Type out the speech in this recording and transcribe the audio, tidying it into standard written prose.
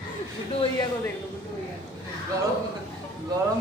गुड्डू भैया को देख लो, गुड्डू भैया। गरम गरम।